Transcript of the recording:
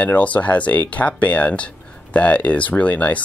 And it also has a cap band that is really nice.